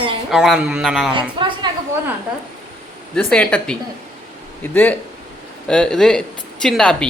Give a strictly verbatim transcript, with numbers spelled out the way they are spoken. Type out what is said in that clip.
എക്സ്പ്രഷനൊക്കെ പോകുന്നുണ്ടോ? ഇത് സേട്ടത്തി, ഇത് ഏ, ഇത് ചിണ്ടാപ്പി.